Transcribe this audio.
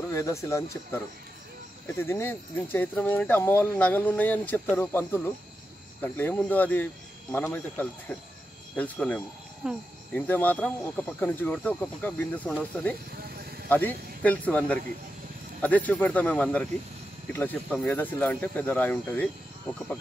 వేదశిల అని చెప్తారు. అయితే దీని చరిత్ర ఏంటంటే అమ్మవాళ్ళు నగలు ఉన్నాయి అని చెప్తారు పంతులు. దాంట్లో ఏముందో అది మనమైతే తెలుసుకోలేము. ఇంతే మాత్రం ఒక పక్క నుంచి కొడితే ఒక పక్క బిందె సౌండ్ వస్తుంది, అది తెలుసు అందరికీ. అదే చూపెడతాం మేము అందరికీ, ఇట్లా చెప్తాం. వేదశిల అంటే పెద్ద రాయి ఉంటుంది, ఒక పక్క.